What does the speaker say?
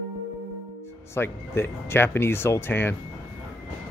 It's like the Japanese Zoltan.